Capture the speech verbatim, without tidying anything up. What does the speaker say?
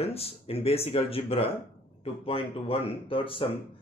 In basic algebra two point one third sum.